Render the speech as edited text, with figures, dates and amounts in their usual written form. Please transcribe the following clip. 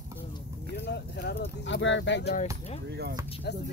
You know, Gerardo, I'll be right back, Darius. Where you going?